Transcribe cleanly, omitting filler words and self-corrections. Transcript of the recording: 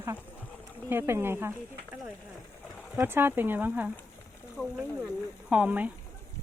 เทสเป็นไงคะ อร่อยค่ะ รสชาติเป็นไงบ้างคะ คงไม่เหมือน หอมไหม?